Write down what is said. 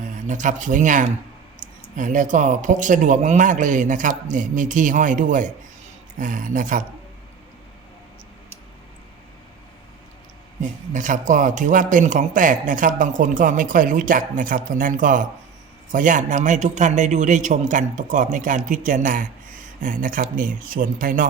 นะครับสวยงาม แล้วก็พกสะดวกมากๆเลยนะครับนี่มีที่ห้อยด้วย นะครับ เนี่ยนะครับก็ถือว่าเป็นของแปลกนะครับ บางคนก็ไม่ค่อยรู้จักนะครับ เพราะนั้นก็ ขออนุญาตนำให้ทุกท่านได้ดูได้ชมกันประกอบในการพิจารณา นะครับนี่ส่วนภายนอก